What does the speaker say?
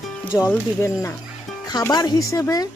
জল দিবেন না। খাবার হিসেবে।